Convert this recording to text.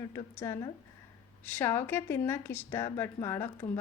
YouTube channel. ಶಾವಿಗೆ ತಿನ್ನೋಕ್ಕಿಷ್ಟ, but ಮಾಡೋಕ್ಕೆ ತುಂಬ.